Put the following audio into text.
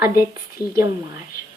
Adet silgim var.